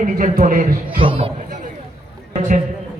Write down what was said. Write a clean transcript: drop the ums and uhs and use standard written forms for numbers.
নিজের দলের জন্য।